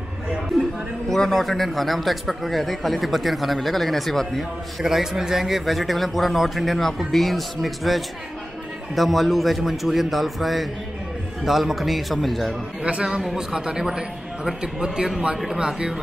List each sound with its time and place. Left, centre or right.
0.5 s speech: centre
4.8 s speech: centre
12.8 s a man's voice: right
13.2 s speech: centre
13.5 s a man's voice: centre
15.3 s speech: centre